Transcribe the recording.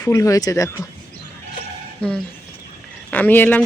ফুল হয়েছে দেখো। আমি এলাম।